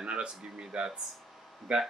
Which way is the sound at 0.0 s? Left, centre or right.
Right.